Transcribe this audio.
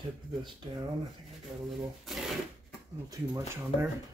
Tip this down. I think I got a little too much on there.